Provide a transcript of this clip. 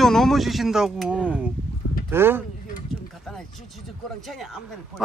넘어지신다고. 예? 좀 갖다 놔. 저 고랑차니 아무데나.